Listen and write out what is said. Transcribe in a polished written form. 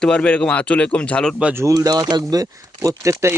পারবে। এরকম আঁচল, এরকম ঝালট বা ঝুল দেওয়া থাকবে প্রত্যেকটা।